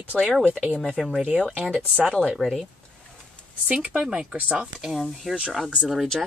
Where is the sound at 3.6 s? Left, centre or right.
Right.